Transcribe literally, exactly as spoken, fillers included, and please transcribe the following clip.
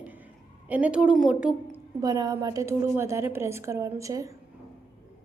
એને થોડું મોટું બનાવવા માટે થોડું વધારે પ્રેસ કરવાનું છે.